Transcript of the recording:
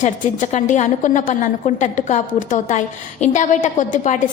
చర్చించకండి. అనుకున్న పనులు అనుకుంటట్టుగా పూర్తవుతాయి. ఇంటా బయట కొద్దిపాటి